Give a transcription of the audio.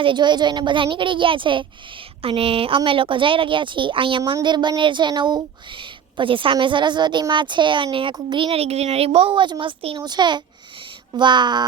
જોઈ જોઈને બધા નીકળી ગયા છે અને અમે લોકો જઈ રહ્યા છીએ. અહીંયા મંદિર બને છે નવું, પછી સામે સરસ્વતી માં છે અને આખું ગ્રીનરી ગ્રીનરી બહુ જ મસ્તીનું છે. વાહ.